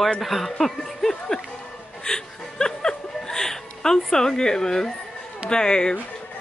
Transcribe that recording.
Dog. I'm so getting this. Babe.